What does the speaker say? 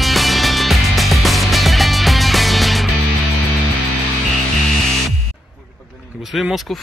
Господин Москов,